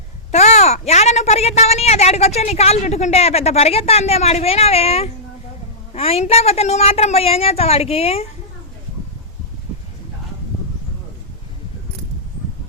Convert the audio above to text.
తో యాడ నువ్వు పరిగెత్తావని అది ఆడికి వచ్చే నీ కాళ్ళు చుట్టుకుంటే పెద్ద పరిగెత్తా అందే వాడికి పోయినావే. ఇంట్లోకి వస్తే నువ్వు మాత్రం పోయి ఏం చేస్తావు వాడికి?